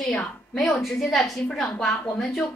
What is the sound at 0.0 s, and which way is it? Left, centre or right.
A woman's voice, centre.